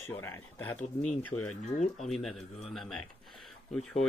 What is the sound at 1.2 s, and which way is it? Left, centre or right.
Speech, left.